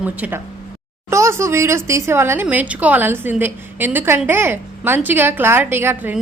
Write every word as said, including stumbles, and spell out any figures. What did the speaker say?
ముచ్చట. Photos, videos తీసే వాళ్ళని మెచ్చుకోవాల్సిందే, ఎందుకంటే మంచిగా క్లారిటీగా ట్రెండ్.